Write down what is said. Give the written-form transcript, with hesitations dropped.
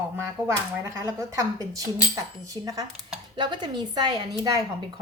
ออกมาก็วางไว้นะคะ แล้วก็ทำเป็นชิ้นตัดเป็นชิ้นนะคะ เราก็จะมีไส้อันนี้ได้ของเป็นของ